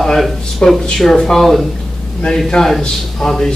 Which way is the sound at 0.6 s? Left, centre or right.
Centre.